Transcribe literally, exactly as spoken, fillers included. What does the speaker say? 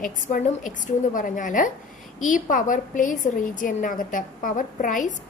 X വണ്ണും X to എന്ന് പറഞ്ഞാൽ ഈ പവർ പ്ലേസ് റീജിയനകത്ത് പവർ പ്രൈസ്.